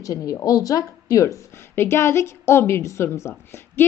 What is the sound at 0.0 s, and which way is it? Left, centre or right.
A woman's voice, left.